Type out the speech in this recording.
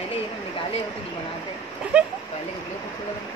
पहले ये सब निकाले होते तो बनाते, पहले खूबसूरत।